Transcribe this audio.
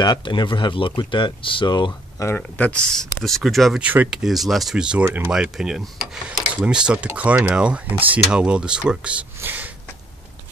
I never have luck with that, so that's the screwdriver trick is last resort in my opinion. So let me start the car now and see how well this works.